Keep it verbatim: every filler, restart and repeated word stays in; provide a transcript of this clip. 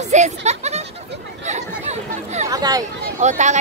Sis. Tagay. O, tagay.